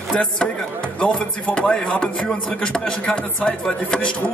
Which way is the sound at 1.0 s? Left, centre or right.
Centre.